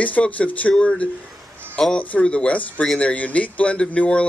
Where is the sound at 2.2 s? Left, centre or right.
Left.